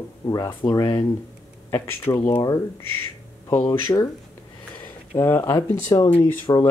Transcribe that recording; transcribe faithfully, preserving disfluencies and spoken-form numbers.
Ralph Lauren extra large polo shirt. Uh, I've been selling these for